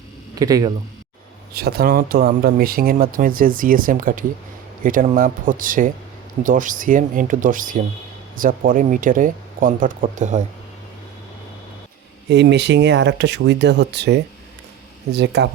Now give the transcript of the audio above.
কেটে গেল। সাধারণত আমরা মেশিনের মাধ্যমে যে জিএসএম কাটি, এটার মাপ হচ্ছে 10 CM into 10 CM, যা পরে মিটারে কনভার্ট করতে হয়। এই মেশিনে আর একটা সুবিধা হচ্ছে যে কাপড়।